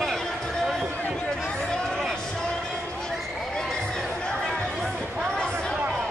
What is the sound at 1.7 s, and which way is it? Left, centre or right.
Run, centre.